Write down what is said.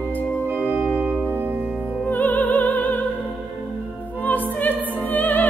Was.